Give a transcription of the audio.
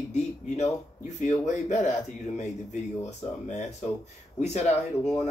Deep, you know, you feel way better after you done made the video or something, man. So we set out here to warn.